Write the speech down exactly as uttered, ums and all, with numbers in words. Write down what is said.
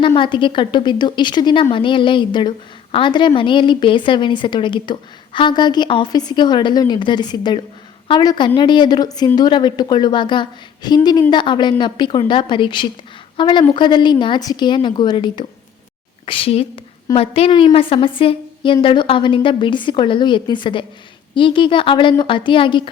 ಮಾತಿಗೆ ಕಟ್ಟುಬಿದ್ದು ಇಷ್ಟು ದಿನ ಮನೆಯಲ್ಲೇ ಇದ್ದಳು. ಆದರೆ ಮನೆಯಲ್ಲಿ ಬೇಸರವೆನಿಸತೊಡಗಿತ್ತು. ಹಾಗಾಗಿ ಆಫೀಸಿಗೆ ಹೊರಡಲು ನಿರ್ಧರಿಸಿದ್ದಳು. ಅವಳು ಕನ್ನಡಿಯೆದುರು ಸಿಂಧೂರವಿಟ್ಟುಕೊಳ್ಳುವಾಗ ಹಿಂದಿನಿಂದ ಅವಳನ್ನಪ್ಪಿಕೊಂಡ ಪರೀಕ್ಷಿತ್. ಅವಳ ಮುಖದಲ್ಲಿ ನಾಚಿಕೆಯ ನಗು ಅರಳಿತು. ಕ್ಷಿತ್, ಮತ್ತೇನು ನಿಮ್ಮ ಸಮಸ್ಯೆ ಎಂದಳು ಅವನಿಂದ ಬಿಡಿಸಿಕೊಳ್ಳಲು ಯತ್ನಿಸದೆ. ಈಗೀಗ ಅವಳನ್ನು ಅತಿಯಾಗಿ.